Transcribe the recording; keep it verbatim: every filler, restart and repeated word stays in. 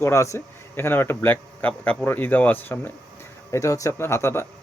করা আছে। এখানে আবার একটা ব্ল্যাক কাপড় ই দেওয়া আছে সামনে। এটা হচ্ছে আপনার হাতাটা।